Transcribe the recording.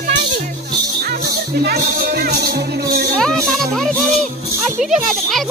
नाना, थरी, थरी। Video.